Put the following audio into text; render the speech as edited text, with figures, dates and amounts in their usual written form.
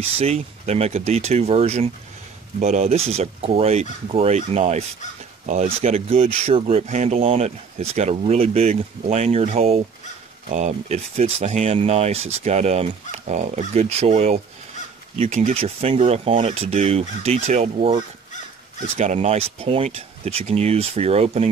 They make a D2 version, but this is a great, great knife. It's got a good SureGrip handle on it. It's got a really big lanyard hole. It fits the hand nice. It's got a good choil. You can get your finger up on it to do detailed work. It's got a nice point that you can use for your opening.